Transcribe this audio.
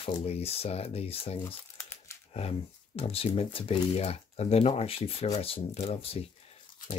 These things, obviously meant to be, and they're not actually fluorescent, but obviously they